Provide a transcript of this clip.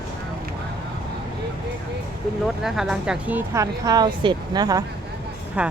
ขึ้นรถนะคะ หลังจากที่ทานข้าวเสร็จนะคะ ค่ะ